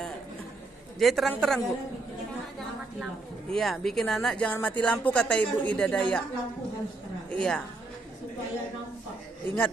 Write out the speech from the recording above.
Jadi terang-terang, Bu. Iya, bikin anak jangan mati lampu kata Ibu Ida Dayak. Lampu harus terang. Iya. Supaya nampak. Ingat.